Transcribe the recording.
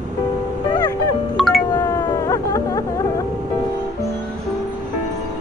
귀여워.